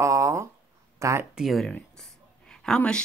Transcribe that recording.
all got deodorants. How much